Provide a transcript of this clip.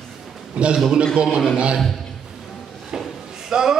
Ndazi noba unekomana naye. Hlala.